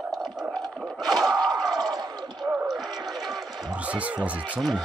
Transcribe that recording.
What is this for the zombie?